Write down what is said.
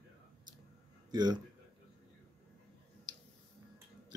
Yeah.